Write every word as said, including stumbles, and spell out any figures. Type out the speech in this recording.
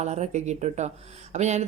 കളറൊക്കെ കിട്ടും കേട്ടോ. അപ്പോൾ ഞാൻ.